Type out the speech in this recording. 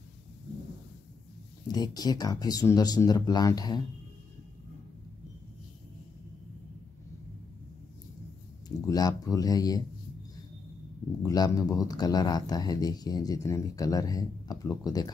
देखिए काफ़ी सुंदर सुंदर प्लांट है। गुलाब फूल है ये, गुलाब में बहुत कलर आता है। देखिए जितने भी कलर है आप लोग को देखा।